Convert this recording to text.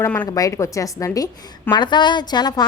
కూడా మనకు బయటకు వచ్చేస్తుందండి. మడత చాలా.